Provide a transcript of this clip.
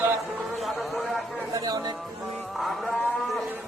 এখানে অনেক।